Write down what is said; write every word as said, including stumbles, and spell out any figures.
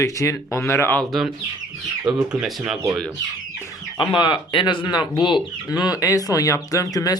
İçin onları aldım, öbür kümesime koydum. Ama en azından bunu en son yaptığım kümes.